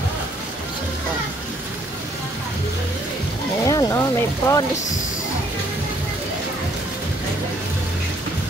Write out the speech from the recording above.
Ayan, oh, may prawns.